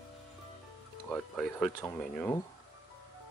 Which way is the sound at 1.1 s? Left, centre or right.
Centre.